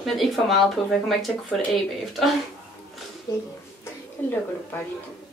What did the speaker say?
Men ikke for meget på, for jeg kommer ikke til at kunne få det af bagefter. Ja, ja. Så lukker du bare lige.